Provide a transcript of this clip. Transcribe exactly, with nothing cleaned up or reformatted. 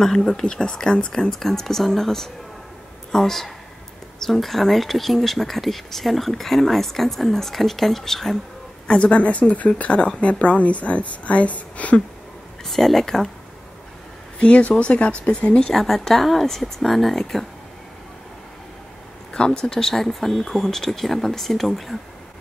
Machen wirklich was ganz, ganz, ganz Besonderes aus. So ein Karamellstückchen-Geschmack hatte ich bisher noch in keinem Eis. Ganz anders, kann ich gar nicht beschreiben. Also beim Essen gefühlt gerade auch mehr Brownies als Eis. Sehr lecker. Viel Soße gab's bisher nicht, aber da ist jetzt mal eine Ecke. Kaum zu unterscheiden von den Kuchenstückchen, aber ein bisschen dunkler.